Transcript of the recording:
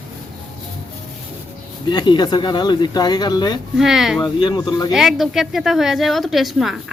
একই গাছের কাঁঠাল, ওই যে একটু আগে কাটলে হ্যাঁ তোমার ইয়ের মতন লাগে, একদম কেতকেতা হয়ে যায়, অত টেস্ট না।